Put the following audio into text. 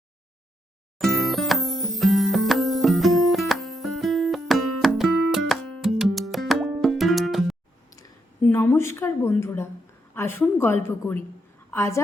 নমস্কার বন্ধুরা, আসুন গল্প করি। আজ।